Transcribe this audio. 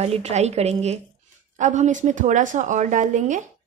वाली ट्राई करेंगे। अब हम इसमें थोड़ा सा और डाल देंगे।